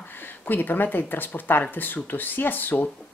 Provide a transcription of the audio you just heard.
quindi permette di trasportare il tessuto sia sotto.